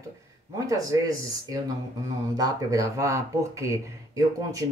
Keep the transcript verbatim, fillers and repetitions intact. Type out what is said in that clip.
Muitas vezes eu não, não dá pra eu gravar porque eu continuo.